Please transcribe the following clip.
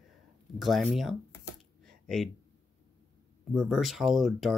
Glameow, a Reverse Holo